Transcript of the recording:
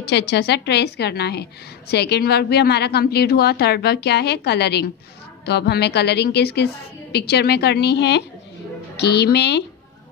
अच्छा अच्छा सा ट्रेस करना है। सेकंड वर्क भी हमारा कंप्लीट हुआ। थर्ड वर्क क्या है? कलरिंग। तो अब हमें कलरिंग किस किस पिक्चर में करनी है? की में।